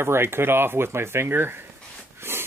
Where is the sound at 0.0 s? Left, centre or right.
Right.